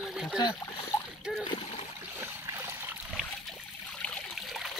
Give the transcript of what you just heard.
আচ্ছা।